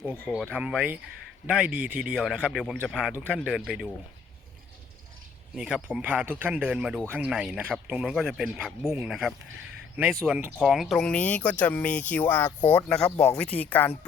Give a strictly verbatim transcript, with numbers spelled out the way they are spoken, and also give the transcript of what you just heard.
โอ้โหทำไว้ได้ดีทีเดียวนะครับ เดี๋ยวผมจะพาทุกท่านเดินไปดู นี่ครับผมพาทุกท่านเดินมาดูข้างในนะครับ ตรงนั้นก็จะเป็นผักบุ้งนะครับ ในส่วนของตรงนี้ก็จะมี คิว อาร์ code นะครับ บอกวิธีการ